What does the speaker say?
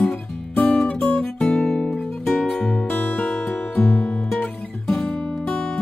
(no speech)